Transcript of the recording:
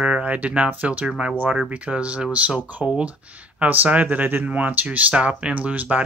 I did not filter my water because it was so cold outside that I didn't want to stop and lose body.